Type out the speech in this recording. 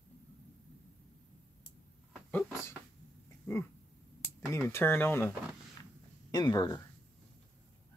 Oops. Ooh. Didn't even turn on the inverter.